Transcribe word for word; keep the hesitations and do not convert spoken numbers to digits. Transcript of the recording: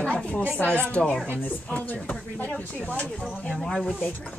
A full-size dog on this picture. And why would they